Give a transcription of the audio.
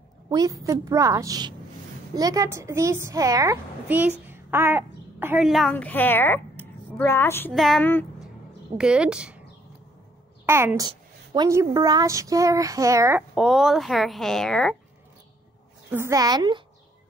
With the brush. Look at this hair. These are her long hair. Brush them good. And when you brush her hair, all her hair, then